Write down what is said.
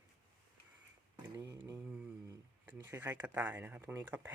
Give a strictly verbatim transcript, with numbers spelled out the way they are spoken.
อันนี้นี่ตัวนี้คล้ายๆกระต่ายนะครับ ตรงนี้ก็แพ